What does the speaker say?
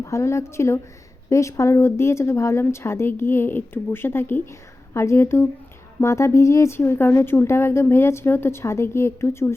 ভালো লাগছিল, বেশ ভালো রোদ দিয়েছে, তো ভাবলাম ছাদে গিয়ে একটু বসে থাকি। আর যেহেতু মাথা ভিজিয়েছি ওই কারণে চুলটাও একদম ভেজা ছিল, তো ছাদে গিয়ে একটু চুল।